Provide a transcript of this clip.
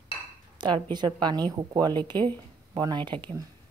তাৰপিছত পানী শুকোৱালৈকে বনাই থাকিম।